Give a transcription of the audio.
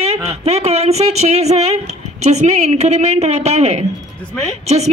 वो कौन सी चीज है जिसमें इंक्रीमेंट होता है? जिसमें?